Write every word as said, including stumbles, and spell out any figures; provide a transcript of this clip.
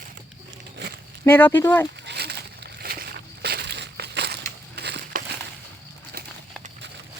เมย์รอพี่ด้วย